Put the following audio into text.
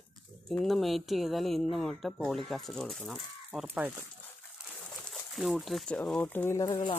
ഇന്ന് മേറ്റ് ചെയ്താൽ ഇന്ന് തൊട്ട് ഫോളിക് ആസിഡ് കൊടുക്കണം ഉറപ്പായിട്ടും. റോട്ട് വീലറുകളാണ്.